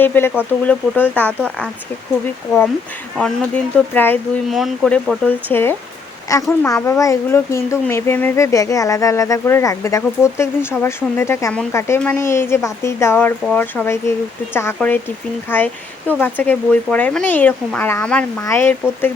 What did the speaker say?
পেলে কতগুলো পটল, তা তো আজকে খুবই কম, অন্যদিন তো প্রায় 2 মণ করে পটল ছেড়ে। এখন মা বাবা এগুলো কিন্তু মেপে মেপে ব্যাগে আলাদা আলাদা করে রাখবে। দেখো প্রত্যেক দিন সবার সন্ধ্যেটা কেমন কাটে, মানে এই যে বাতি দেওয়ার পর সবাইকে একটু চা করে টিফিন খায়, কেউ বাচ্চাকে বই পড়ায়, মানে এরকম। আর আমার মায়ের প্রত্যেক